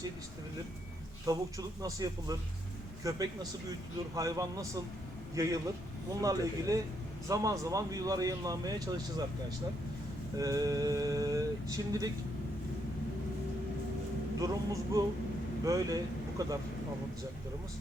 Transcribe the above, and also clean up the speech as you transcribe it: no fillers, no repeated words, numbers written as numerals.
Yetiştirilir, tavukçuluk nasıl yapılır, köpek nasıl büyütülür, hayvan nasıl yayılır. Bunlarla ilgili zaman zaman videolar yayınlanmaya çalışacağız arkadaşlar. Şimdilik durumumuz bu. Böyle bu kadar anlatacaklarımız.